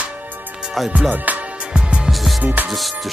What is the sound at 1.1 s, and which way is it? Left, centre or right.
Music, right.